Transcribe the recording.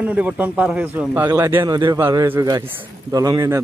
নদী বৰ্তমান পাৰ হৈ আছো আমি। পাগলাদিয়া নদী পাৰ হৈ আছো গাইছ, দলঙে নাই।